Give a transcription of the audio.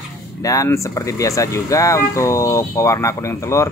Dan seperti biasa juga untuk pewarna kuning telur.